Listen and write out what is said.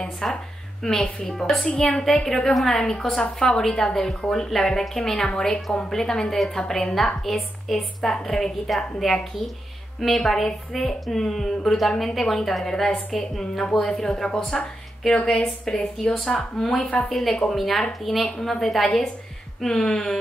Pensar, me flipo. Lo siguiente, creo que es una de mis cosas favoritas del haul. La verdad es que me enamoré completamente de esta prenda. Es esta rebequita de aquí. Me parece brutalmente bonita, de verdad, es que no puedo decir otra cosa. Creo que es preciosa, muy fácil de combinar, tiene unos detalles.